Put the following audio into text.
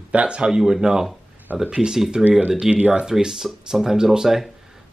That's how you would know the PC3 or the DDR3, sometimes it'll say.